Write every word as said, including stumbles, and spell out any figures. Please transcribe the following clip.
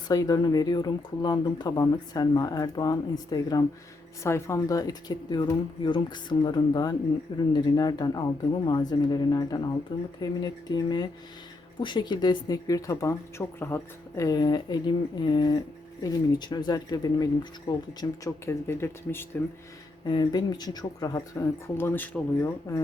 Sayılarını veriyorum. Kullandığım tabanlık Selma Erdoğan. Instagram sayfamda etiketliyorum. Yorum kısımlarında ürünleri nereden aldığımı, malzemeleri nereden aldığımı temin ettiğimi. Bu şekilde esnek bir taban çok rahat. E, elim e, elimin için, özellikle benim elim küçük olduğu için birçok kez belirtmiştim. E, benim için çok rahat, e, kullanışlı oluyor. E,